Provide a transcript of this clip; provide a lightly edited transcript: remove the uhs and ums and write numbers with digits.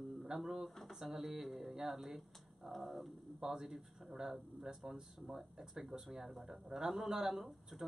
राम्रोसँगले यहाँहरूले पोजिटिभ एउटा रेस्पोन्स म एक्सपेक्ट गर्छु यहाँहरूबाट र राम्रो नराम्रो छुट्याउनु।